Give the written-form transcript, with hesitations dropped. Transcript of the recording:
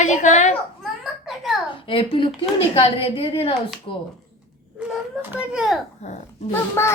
जी कहाँ है? मम्मा करो। ए पीलू क्यों निकाल रहे हैं? दे देना उसको। मम्मा करो। हाँ, दे। मम्मा।